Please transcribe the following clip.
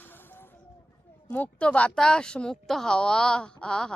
মুক্ত বাতাস, মুক্ত হাওয়া, আহা।